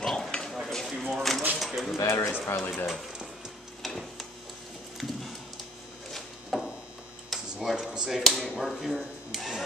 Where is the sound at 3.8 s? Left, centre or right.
Centre.